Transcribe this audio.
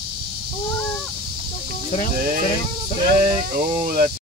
Oh, Sit down, sit Stay, down, sit down. stay. Oh, that's.